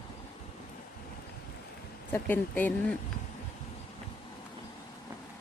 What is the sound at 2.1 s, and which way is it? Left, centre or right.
Speech, centre.